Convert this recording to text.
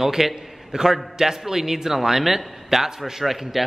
Kit. The car desperately needs an alignment, that's for sure. I can